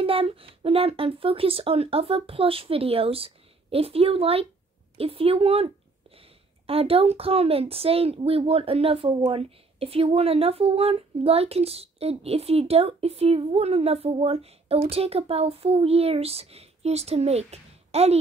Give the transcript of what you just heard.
Them and focus on other plush videos. If you like, if you want, don't comment saying we want another one. If you want another one, like, and if you don't, if you want another one, it will take about 4 years to make.